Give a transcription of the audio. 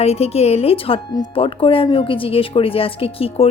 বাড়ি থেকে এলেই ঝটপট করে আমি ওকে জিজ্ঞেস করি যে আজকে কী।